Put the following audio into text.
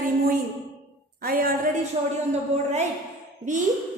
Removing. I already showed you on the board, right? We